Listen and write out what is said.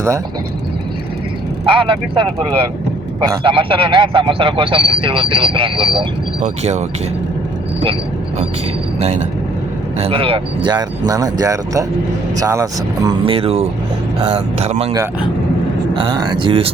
లభిస్తుంది గురుగారు. కొన్ని సమస్యలు ఉన్నాయి, ఆ సమస్యల కోసం తిరుగుతున్నాను గురుగారు. Okay okay okay నాయన, నాయన జాగ్రత్త నాన్న, జాగ్రత్త. చాలా మీరు ధర్మంగా జీవిస్తూ.